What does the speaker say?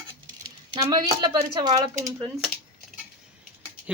நம்ம வீட்டில் பறித்த வாழைப்பூங்க ஃப்ரெண்ட்ஸ்.